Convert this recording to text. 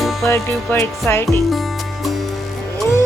Super duper excited.